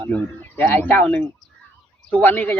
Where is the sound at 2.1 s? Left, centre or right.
Left.